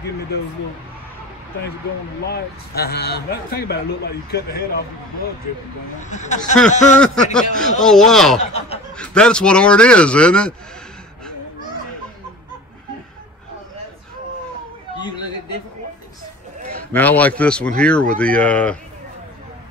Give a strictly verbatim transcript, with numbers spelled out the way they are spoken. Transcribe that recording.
Give me those little things that go on the lights. Uh-huh. That thing about it looked like you cut the head off and the blood dripping down. Oh, wow. That's what art is, isn't it? You can look at different ways. Now I like this one here with the uh,